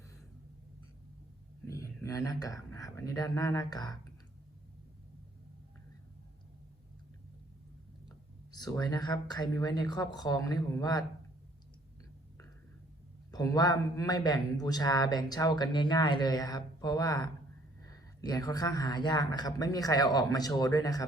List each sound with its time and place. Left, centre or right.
1.7 s a man's voice: centre
8.5 s a man's voice: centre
13.3 s a man's voice: centre